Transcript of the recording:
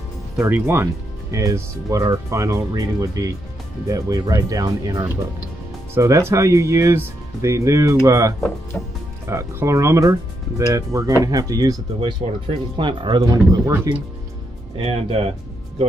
31 is what our final reading would be that we write down in our book. So that's how you use the new colorimeter that we're going to have to use at the wastewater treatment plant. Our other one quit working. And go